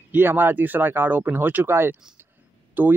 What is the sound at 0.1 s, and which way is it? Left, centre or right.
Speech, right.